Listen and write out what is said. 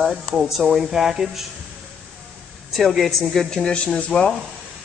Full towing package. Tailgate's in good condition as well.